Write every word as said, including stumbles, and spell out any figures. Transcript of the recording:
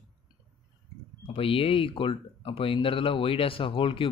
அப்போ ஏ ஈக்குவல், அப்போ இந்த இடத்துல Y dash whole cube.